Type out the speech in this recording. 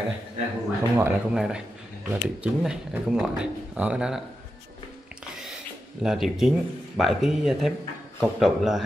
Đây, không ngoại là không này đây là triệu 9 này, đây không ngoại này, ở cái đó đó là triệu 9, 7 cái thép cột trụ là.